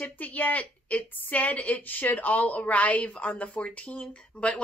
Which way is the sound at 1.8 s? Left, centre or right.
Left.